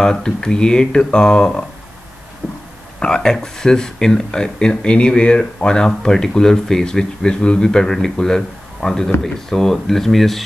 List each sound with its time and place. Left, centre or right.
0.0 s speech: centre
3.0 s speech: centre